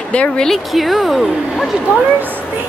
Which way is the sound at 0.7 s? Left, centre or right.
Centre.